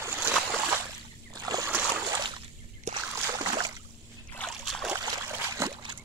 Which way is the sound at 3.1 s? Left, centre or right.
Centre.